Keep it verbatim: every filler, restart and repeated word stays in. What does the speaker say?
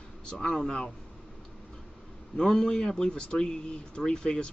So I don't know. Normally, I believe it's three three figures.